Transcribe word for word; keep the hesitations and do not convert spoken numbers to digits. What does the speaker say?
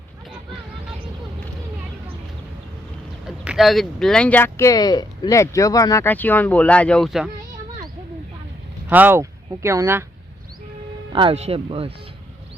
લઈને જા કે લે જો ભાવના કાચી ઓન બોલા જવું છે. હવ હું કેવું ના આવશે બસ.